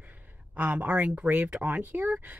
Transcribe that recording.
are engraved on here.